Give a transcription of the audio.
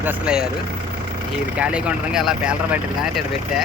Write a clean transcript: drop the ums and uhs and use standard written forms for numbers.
అయ్యారు. ఇది ఖాళీగా ఉంటుంది, అలా పేలర పట్టింది కానీ ఇక్కడ పెట్టా.